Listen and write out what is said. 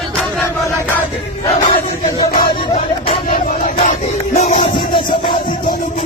نواسی تے شہبازی تہانوں۔